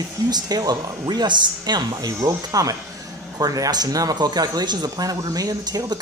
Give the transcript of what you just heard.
Diffuse tail of Rheas M, a rogue comet. According to astronomical calculations, the planet would remain in the tail of the